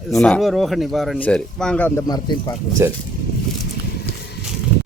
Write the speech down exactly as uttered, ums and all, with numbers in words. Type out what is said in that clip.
நுணா. சர்வரோக நிவாரணி. சரி. வாங்க, அந்த மரத்தையும் பார்க்கலாம். சரி.